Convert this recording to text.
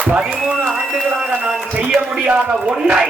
13 ஆண்டுகளாக நான் செய்ய முடியாத ஒன்றை.